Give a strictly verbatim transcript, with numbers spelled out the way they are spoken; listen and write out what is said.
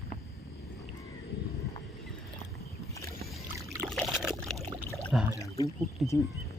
ആ, രണ്ടും പൊട്ടിച്ച്.